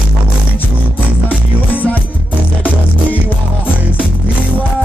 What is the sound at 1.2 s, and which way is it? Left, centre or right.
Music, left.